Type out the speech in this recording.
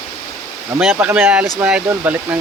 Mamaya pa kami aalis mga idol, balik ng